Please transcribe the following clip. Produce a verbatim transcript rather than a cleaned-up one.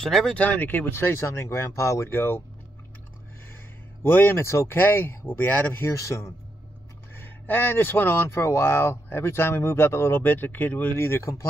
And every time the kid would say something, Grandpa would go, "William, it's okay. We'll be out of here soon." And this went on for a while. Every time we moved up a little bit, the kid would either complain.